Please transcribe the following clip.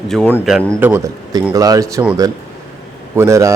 June 2 മുതൽ, തിങ്കളാഴ്ച മുതൽ.